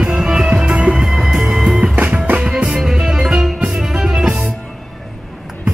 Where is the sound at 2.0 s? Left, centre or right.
Right.